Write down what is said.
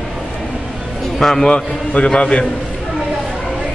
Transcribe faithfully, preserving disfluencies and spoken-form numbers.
Mom, look. Look above you.